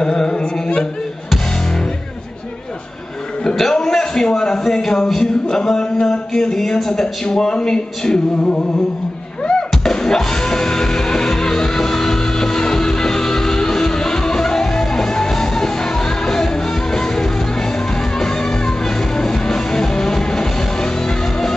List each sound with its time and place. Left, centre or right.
0.0 s music: centre
3.5 s speech: centre
9.4 s music: centre